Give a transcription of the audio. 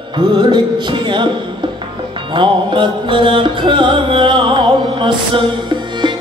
Bölükiyem namertlere kalmasın.